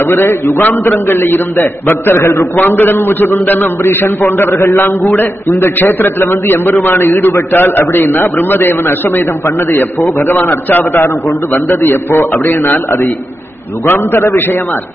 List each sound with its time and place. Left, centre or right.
0.0 s a man's voice: left
4.6 s a man's voice: left
5.8 s a man's voice: left
13.9 s a man's voice: left